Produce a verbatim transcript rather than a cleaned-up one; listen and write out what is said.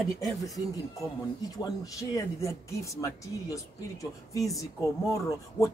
Everything in common. Each one shared their gifts, material, spiritual, physical, moral.